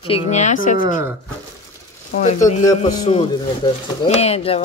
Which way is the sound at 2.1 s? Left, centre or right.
Left.